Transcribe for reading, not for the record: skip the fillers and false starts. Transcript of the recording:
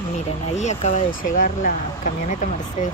Miren, ahí acaba de llegar la camioneta Mercedes.